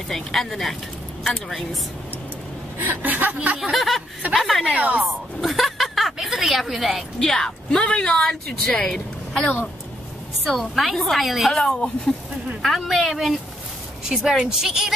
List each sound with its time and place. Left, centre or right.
0.1 s a woman's voice: centre
2.8 s speech: right
3.3 s a sound: right
3.7 s a woman's voice: centre
7.2 s a woman's voice: centre
10.4 s a woman's voice: centre
11.6 s speech: centre
12.6 s a woman's voice: centre
14.0 s a woman's voice: centre